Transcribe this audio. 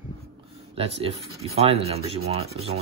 That's if you find the numbers you want. There's only